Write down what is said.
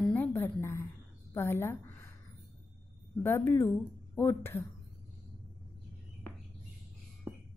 में भरना है। पहला, बबलू उठ।